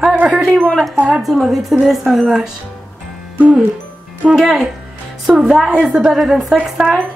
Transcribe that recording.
I already want to add some of it to this eyelash. Okay, so that is the Better Than Sex side.